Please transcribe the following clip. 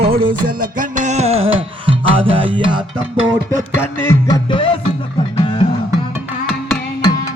செல்ல கண்ணு, அத ஐயாத்தம் போட்டு தண்ணி கட்டு சின்ன கண்ணு.